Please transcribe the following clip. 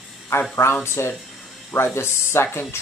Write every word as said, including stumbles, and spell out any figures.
I pronounce it right the second.